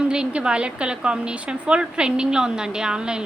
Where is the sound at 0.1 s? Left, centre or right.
Centre.